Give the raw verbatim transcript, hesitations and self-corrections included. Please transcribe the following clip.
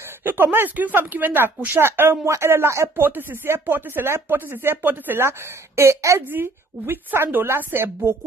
Et comment est-ce qu'une femme qui vient d'accoucher à un mois, elle est là, elle porte ceci, elle porte cela, elle porte ceci, elle porte cela, et elle dit huit cents dollars, c'est beaucoup.